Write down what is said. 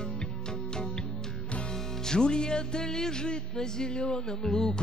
Джульетта лежит на зеленом лугу.